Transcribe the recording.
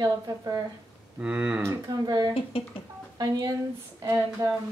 Yellow pepper, cucumber, onions, and